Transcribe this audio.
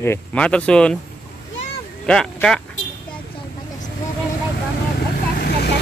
Oke, matur suwun. Kak, Kak.